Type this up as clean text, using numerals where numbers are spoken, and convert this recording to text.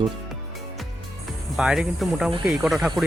বাইরে কিন্তু মোটামুটি এই কটা ঠাকুর।